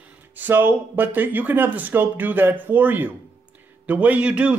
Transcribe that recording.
So, but you can have the scope do that for you. The way you do